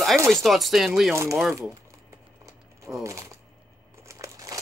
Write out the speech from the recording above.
I always thought Stan Lee owned Marvel. Oh.